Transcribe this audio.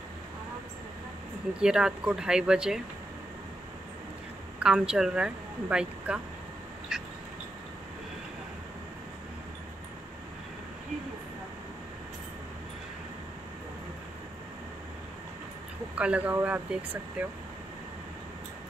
ये रात को 2:30 बजे काम चल रहा है बाइक का। हुक्का लगा हुआ है, आप देख सकते हो।